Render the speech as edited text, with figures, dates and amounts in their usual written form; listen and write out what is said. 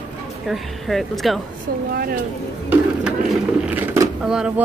Here, all right, let's go. It's a lot of. A lot of what?